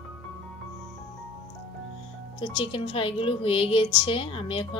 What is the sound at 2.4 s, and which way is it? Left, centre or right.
Speech, centre.